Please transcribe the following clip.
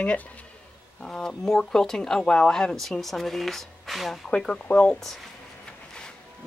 It. More quilting. Oh wow, I haven't seen some of these. Yeah, Quaker quilts.